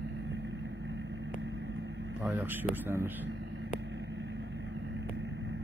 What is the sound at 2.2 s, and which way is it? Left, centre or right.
Speech, centre.